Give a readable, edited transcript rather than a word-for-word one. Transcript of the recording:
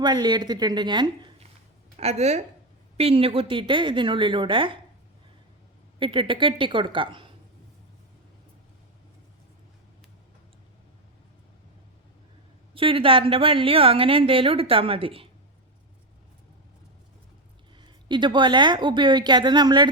വള്ളി എടുത്തിട്ടുണ്ട് ഞാൻ. അത് പിന്ന് കുത്തിയിട്ട് ഇതിനുള്ളിലൂടെ ഇട്ടിട്ട് കെട്ടിക്കൊടുക്കാം. ചുരിദാറിന്റെ വള്ളിയോ അങ്ങനെ എന്തെങ്കിലും എടുത്താൽ മതി. ഇതുപോലെ ഉപയോഗിക്കാതെ നമ്മൾ.